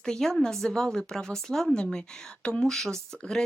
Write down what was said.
Християн називали православними, тому що з